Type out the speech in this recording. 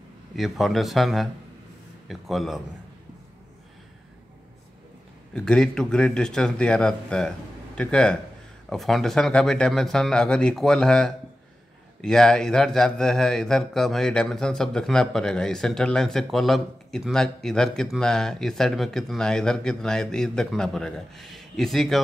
ये फाउंडेशन है, ये कॉलम है, grid to grid distance दिया रहता है, ठीक है। और फाउंडेशन का भी डायमेंशन अगर इक्वल है या इधर ज़्यादा है इधर कम है, ये डायमेंशन सब देखना पड़ेगा। ये सेंट्रल लाइन से कॉलम इतना, इधर कितना है, इस साइड में कितना है, इधर कितना है, ये देखना पड़ेगा। इसी के।